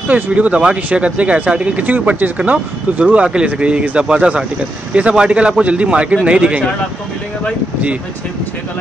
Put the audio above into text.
तो इस वीडियो को दबा के शेयर करते हैं कि ऐसा आर्टिकल किसी भी परचेज करना हो तो जरूर आके ले सकते हैं। ज़बरदस्त आर्टिकल, ये सब आर्टिकल आपको जल्दी मार्केट में नहीं दिखेंगे। आपको मिलेंगे भाई जी। 6 कलर।